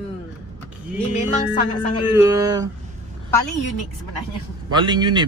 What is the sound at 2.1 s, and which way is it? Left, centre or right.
Speech, centre.